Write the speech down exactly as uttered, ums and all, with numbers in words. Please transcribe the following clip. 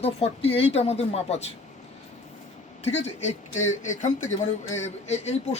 Forty eight আমাদের মাপ আছে, ঠিক আছে? এ- এ- এখান থেকে মানে এ- এ- এই পোর্শন।